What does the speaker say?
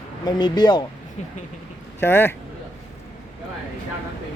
ไม่มีเบี้ยว ใช่ไหม